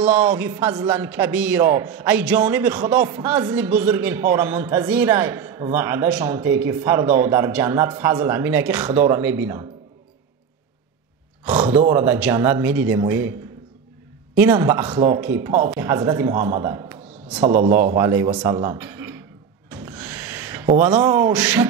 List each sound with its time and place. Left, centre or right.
0.0 s a man's voice: centre
11.4 s a man's voice: centre
19.7 s gasp: centre
20.8 s a man's voice: centre